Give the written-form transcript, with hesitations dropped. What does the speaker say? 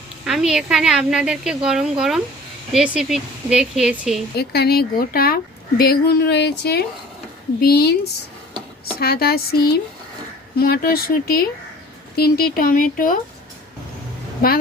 আমি এখানে আপনাদেরকে গরম গরম রেসিপি দেখিয়েছি। এখানে গোটা বেগুন রয়েছে, বিনস, সাদা শিম, মটরশুঁটি, 3টি টমেটো।